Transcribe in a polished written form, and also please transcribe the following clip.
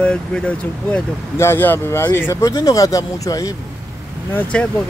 El presupuesto. Ya, me avisa. Sí. Pero usted no gasta mucho ahí. No sé, porque.